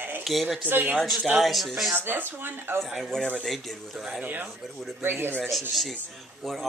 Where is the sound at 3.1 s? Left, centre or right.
Centre.